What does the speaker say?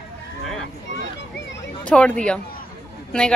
छोड़ दिया, नहीं।